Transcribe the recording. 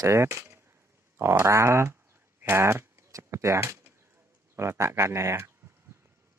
Koral biar cepet ya meletakkannya ya.